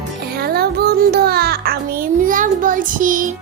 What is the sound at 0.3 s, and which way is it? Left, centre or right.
A child's voice, right.